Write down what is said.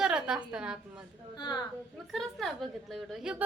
करत असताना आतमध्ये. हा. मी खरंच नाही बघितलं व्हिडिओ हे.